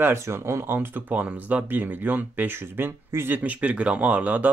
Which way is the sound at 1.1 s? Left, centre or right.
Right.